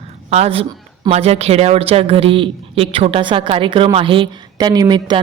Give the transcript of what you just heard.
आज माझ्या खेड्यावरच्या घरी एक छोटासा कार्यक्रम आहे. त्या निमित्तानं.